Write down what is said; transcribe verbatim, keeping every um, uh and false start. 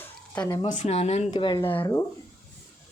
తనేమో స్నానానికి వెళ్ళారు.